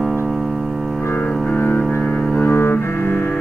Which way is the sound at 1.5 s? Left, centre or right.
Left.